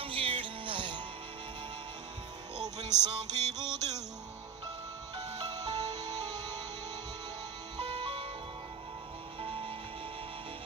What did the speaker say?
Here tonight, hoping some people do.